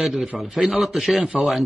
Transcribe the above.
جل في علاه. فإن أردت شيئا فهو عند.